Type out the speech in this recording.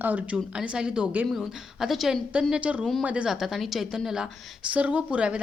अर्जुन आणि सायली दोघे मिळून आता चैतन्याच्या रूममध्ये जातात आणि चैतन्याला सर्व पुरावे.